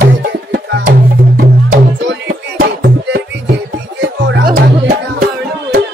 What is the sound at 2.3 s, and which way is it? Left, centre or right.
Music, right.